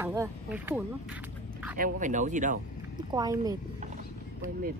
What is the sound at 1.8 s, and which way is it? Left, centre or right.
Speech, right.